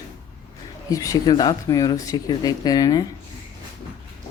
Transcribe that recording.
Hiçbir şekilde atmıyoruz çekirdeklerini.